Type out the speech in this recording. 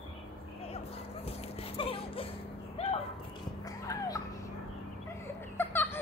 Help. Help. No.